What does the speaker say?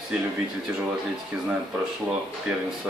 Все любители тяжелой атлетики знают, прошло первенство.